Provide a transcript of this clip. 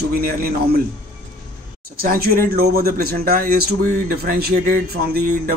To be nearly normal. Succenturiate lobe of the placenta is to be differentiated from the